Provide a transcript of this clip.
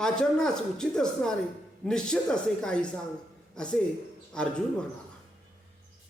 आचरणास उचित असणारे निश्चित असे काही सांग, असे अर्जुन म्हणाला.